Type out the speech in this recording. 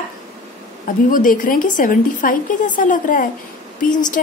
अभी वो देख रहे हैं कि 75 के जैसा लग रहा है। Pinch.